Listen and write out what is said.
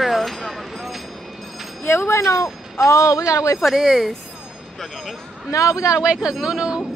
Real. Yeah, we waiting on. Oh, we got to wait for this. No, we got to wait because Nunu.